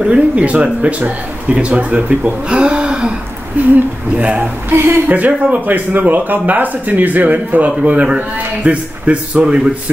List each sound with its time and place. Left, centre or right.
0.0 s speech: right
4.6 s a woman's voice: right
5.0 s speech: right